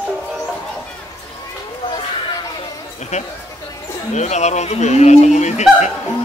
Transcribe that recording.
Ya nak loro tu ya langsung muni.